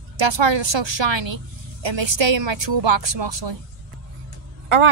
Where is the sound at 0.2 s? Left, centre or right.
Right.